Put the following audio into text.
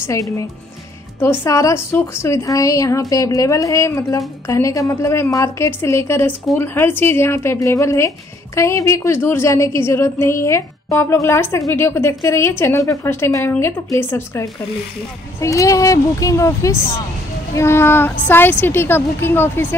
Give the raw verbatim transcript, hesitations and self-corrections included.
Side में। तो सारा सुख सुविधाएं यहाँ पे अवेलेबल है। मतलब कहने का मतलब है मार्केट से लेकर स्कूल हर चीज़ यहाँ पे अवेलेबल है, कहीं भी कुछ दूर जाने की ज़रूरत नहीं है। तो आप लोग लास्ट तक वीडियो को देखते रहिए। चैनल पे फर्स्ट टाइम आए होंगे तो प्लीज़ सब्सक्राइब कर लीजिए। तो ये है बुकिंग ऑफिस, यहाँ साई सिटी का बुकिंग ऑफिस है।